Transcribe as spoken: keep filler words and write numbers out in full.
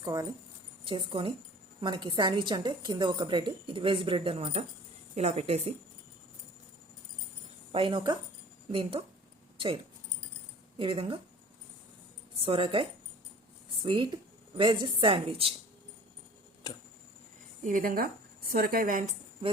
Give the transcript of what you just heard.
చేసుకోవాలి. చేసుకొని మనకి శాండ్విచ్ అంటే కింద ఒక బ్రెడ్, ఇది వెజ్ బ్రెడ్ అనమాట. ఇలా పెట్టేసి పైన ఒక దీంతో చేయడం. ఈ విధంగా సొరకాయ sweet veg sandwich. ఈ విధంగా సొరకాయ వ్యాన్.